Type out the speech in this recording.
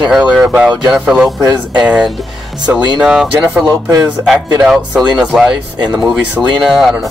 Earlier about Jennifer Lopez and Selena. Jennifer Lopez acted out Selena's life in the movie Selena. I don't know.